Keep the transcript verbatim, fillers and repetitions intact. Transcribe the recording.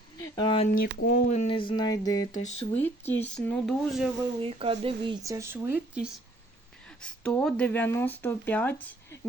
а, ніколи не знайдете. Швидкість, ну, дуже велика. Дивіться, швидкість сто дев'яносто п'ять.